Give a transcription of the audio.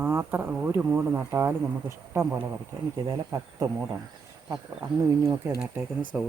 മാത്രം ഒരു മൂട് നട്ടാലും നമുക്കിഷ്ടം പോലെ പറിക്കാം. എനിക്കിതേലെ 10 മൂടുണ്ട്. അങ്ങും ഇങ്ങുമൊക്കെ നട്ടേക്കുന്ന.